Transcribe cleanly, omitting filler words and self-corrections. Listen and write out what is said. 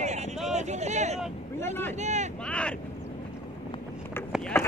मार।